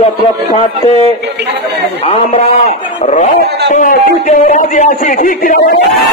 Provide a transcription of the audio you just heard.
রক্ষার্থে আমরা রক্ত দিতে রাজি আছি, ঠিক কিনা?